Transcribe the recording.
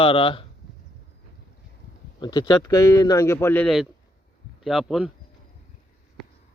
आणि त्याच्यात काही नांगे पडलेले आहेत, ते आपण.